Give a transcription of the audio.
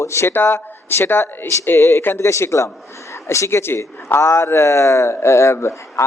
সেটা সেটা এখান থেকে শিখেছি। আর।